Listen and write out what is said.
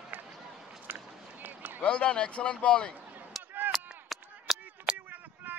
Well done, excellent bowling.